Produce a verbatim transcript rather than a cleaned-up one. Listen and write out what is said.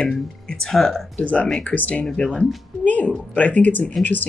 It's her. Does that make Christine a villain? No. But I think it's an interesting